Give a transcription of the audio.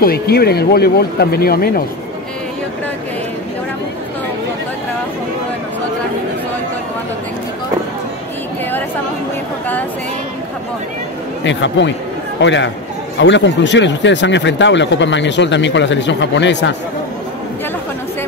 De quiebre en el voleibol han venido a menos. Yo creo que logramos justo con todo el trabajo duro de nosotras, de Sol, todo el comando técnico, y que ahora estamos muy enfocadas en Japón. En Japón. Ahora, algunas conclusiones, ustedes han enfrentado la Copa Magnesol también con la selección japonesa. Ya los conocemos.